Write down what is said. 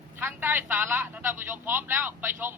ทั้งได้สาระถ้าท่านผู้ชมพร้อมแล้วไปชม